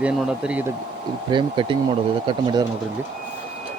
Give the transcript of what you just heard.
ಏನು ನೋಡತ್ತೀರಿ, ಇದು frame cutting ಮಾಡೋದು. ಇದು ಕಟ್ ಮಾಡಿದಾರೆ ನೋಡ್ರಿ ಇಲ್ಲಿ.